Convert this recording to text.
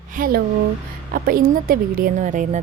hello, അപ്പോൾ ഇന്നത്തെ video എന്ന് പറയുന്നത്